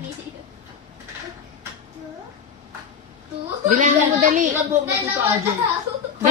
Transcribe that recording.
Two. Bilangan mo dali. Ilan buhok ni Tito Ajay?